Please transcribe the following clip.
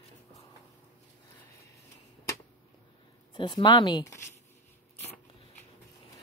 It says, Mommy.